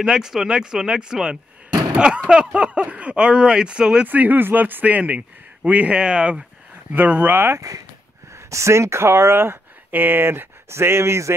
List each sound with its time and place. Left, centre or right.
0.0 s speech: centre
4.1 s a man's voice: right
6.9 s a man's voice: right
8.5 s speech: right